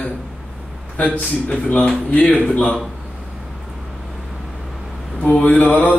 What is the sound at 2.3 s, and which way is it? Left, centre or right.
Speech, left.